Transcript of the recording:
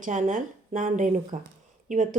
Channel. ನಾನು ರೇಣುಕಾ. ಇವತ್ತು.